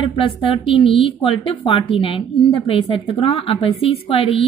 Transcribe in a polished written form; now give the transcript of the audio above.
Plus 13 equal to 49. இந்த place எடுத்துக்கிறோம். அப்போ சி ஸ்கொயர்.